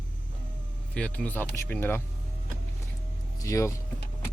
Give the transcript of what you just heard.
Fiyatımız 60 bin lira. Yıl.